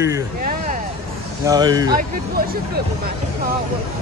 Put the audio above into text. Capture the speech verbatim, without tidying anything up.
Yeah. No. I could watch a football match. I can't watch.